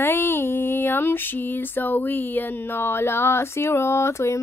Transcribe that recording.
يمشي سويا على صراط.